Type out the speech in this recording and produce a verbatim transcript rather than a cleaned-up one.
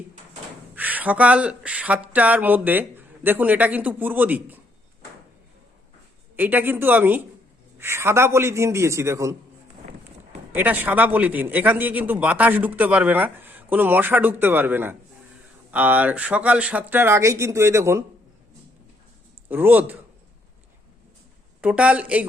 সকাল সাতটার মধ্যে দেখুন, এটা কিন্তু পূর্ব দিক, এইটা কিন্তু আমি সাদা পলিথিন দিয়েছি। দেখুন, এটা সাদা পলিথিন, এখান দিয়ে কিন্তু বাতাস ঢুকতে পারবে না, কোনো মশা ঢুকতে পারবে না। আর সকাল সাতটার আগেই কিন্তু এই দেখুন রোদ, টোটাল এই।